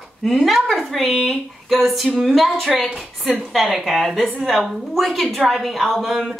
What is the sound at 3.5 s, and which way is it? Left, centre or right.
Speech, centre.